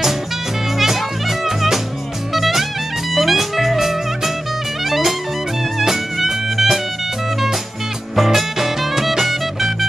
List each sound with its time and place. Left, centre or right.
0.7 s music: centre
8.2 s music: centre